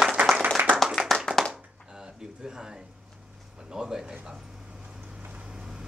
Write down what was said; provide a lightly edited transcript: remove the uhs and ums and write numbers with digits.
Điều thứ hai mà nói về thầy Tâm.